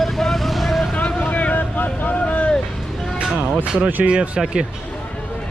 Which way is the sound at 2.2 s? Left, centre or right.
Left.